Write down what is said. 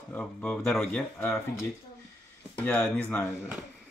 В дороге. Офигеть. Я не знаю.